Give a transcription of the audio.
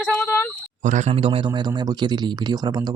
ওরাকে আমি দমে দমে দমে বকিয়ে দিলি, ভিডিও করা বন্ধ।